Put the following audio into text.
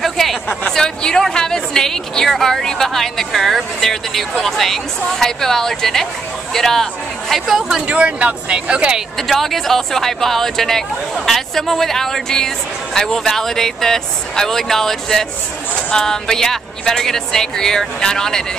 Okay, so if you don't have a snake, you're already behind the curve. They're the new cool things. Hypoallergenic. Get a hypo Honduran milk snake. Okay, the dog is also hypoallergenic. As someone with allergies, I will validate this. I will acknowledge this. But yeah, you better get a snake or you're not on it anymore.